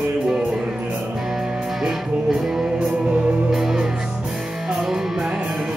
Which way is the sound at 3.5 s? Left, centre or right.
Centre.